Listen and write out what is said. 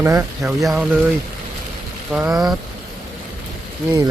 นะฮะแถวยาวเลย ป๊าด นี่